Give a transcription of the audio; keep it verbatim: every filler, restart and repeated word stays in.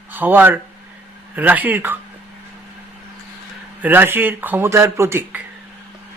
হওয়ার রাশির রাশির ক্ষমতার প্রতীক।